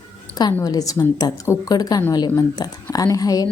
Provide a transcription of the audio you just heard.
कानवलेच म्हणतात, उकड कानवले म्हणतात. आणि हे.